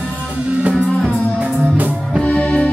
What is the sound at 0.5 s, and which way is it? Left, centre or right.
Music, right.